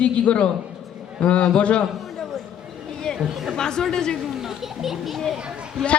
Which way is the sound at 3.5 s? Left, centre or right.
Centre.